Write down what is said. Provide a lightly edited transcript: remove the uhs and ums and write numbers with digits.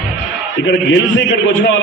ఇక్కడ గెలిచి ఇక్కడికి వచ్చిన.